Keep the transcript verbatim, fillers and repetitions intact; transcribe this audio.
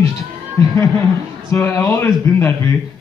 So I've always been that way.